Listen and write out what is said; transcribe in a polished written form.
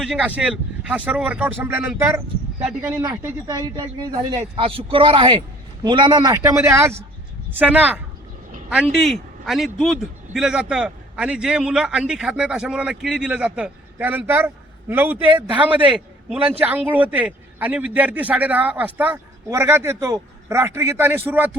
असेल. हा सर्व वर्कआउट संपल्यानंतर त्या ठिकाणी नाश्त्याची तयारी त्या ठिकाणी झालेली आहे. आज शुक्रवार आहे. मुलांना नाश्त्यामध्ये आज चणा, अंडी आणि दूध दिलं जातं आणि जे मुलं अंडी खात नाहीत अशा मुलांना केळी दिलं जातं. त्यानंतर 9 ते 10मध्ये मुलांची आंघोळ होते आणि विद्यार्थी 10:30 वाजता वर्गात येतो. राष्ट्रगीताने सुरुवात.